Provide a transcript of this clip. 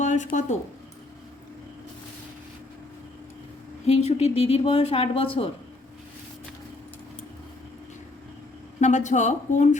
বয়স কত? হিংসুটির দিদির বয়স 8 বছর। নাম্বার 6, কোন